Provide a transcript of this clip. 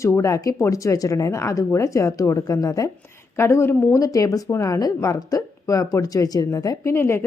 ചൂടാക്കി പൊടിച്ച് വെച്ചിട്ടുണ്ടായിരുന്നു, അതും കൂടെ ചേർത്ത് കൊടുക്കുന്നത്. കടുക് ഒരു 3 ടേബിൾ സ്പൂണാണ് വറുത്ത് പൊടിച്ച് വെച്ചിരുന്നത്. പിന്നെ ഇതിലേക്ക്